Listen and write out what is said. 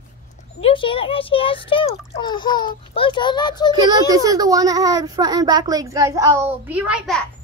You see that, guys? He has two. Uh-huh. But show that to the Okay, look, this is the one that had front and back legs, guys. I will be right back.